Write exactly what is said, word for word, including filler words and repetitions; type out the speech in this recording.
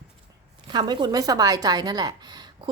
ทำให้คุณไม่สบายใจนั่นแหละ